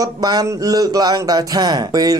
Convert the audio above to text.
បានលើកឡើងដែរថា ពេល